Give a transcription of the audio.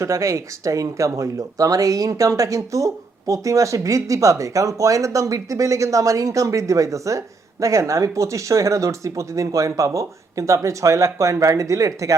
টাকা extra income হইলো। তো আমার এই ইনকামটা কিন্তু প্রতি মাসে বৃদ্ধি পাবে, কারণ কয়েনের দাম বৃদ্ধি পেলে কিন্তু আমার ইনকাম বৃদ্ধি পাইতেছে। দেখেন আমি 2500 এখানে ধরছি প্রতিদিন কয়েন পাবো, কিন্তু আপনি 6 লাখ কয়েন বার্নি দিলে এর থেকে।